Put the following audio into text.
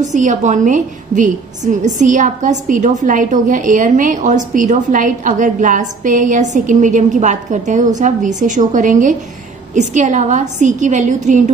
C upon में we. सी आपका speed of light हो गया एयर में, और speed of light अगर ग्लास पे या सेकंड मीडियम की बात करते हैं तो उसे आप वी से शो करेंगे। इसके अलावा सी की वैल्यू 3 ×